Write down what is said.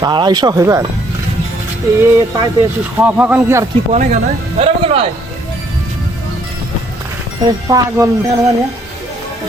250 হইবেন। এ তাই তো এসে সব হাকান কি আর কি কনে গেল? আরে বকুল ভাই, পাগল কেন জানি।